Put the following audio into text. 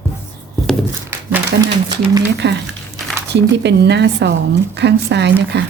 เราก็นำชิ้นนี้ค่ะ ชิ้นที่เป็นหน้าสองข้างซ้ายเนี่ยค่ะ